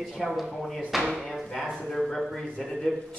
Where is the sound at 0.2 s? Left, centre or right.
Centre.